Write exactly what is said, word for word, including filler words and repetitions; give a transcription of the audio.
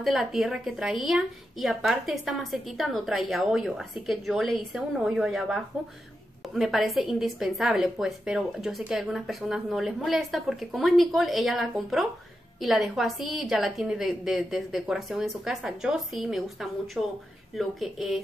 De la tierra que traía, y aparte esta macetita no traía hoyo, así que yo le hice un hoyo allá abajo. Me parece indispensable, pues, pero yo sé que a algunas personas no les molesta porque como es Nicole, ella la compró y la dejó así, ya la tiene de, de, de decoración en su casa. Yo sí me gusta mucho lo que es.